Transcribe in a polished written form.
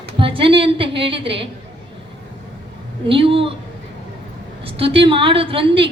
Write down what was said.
ಭಜನೆ ಅಂತ ಹೇಳಿದರೆ ನೀವು ಸ್ತುತಿ ಮಾಡೋದ್ರೊಂದಿಗೆ.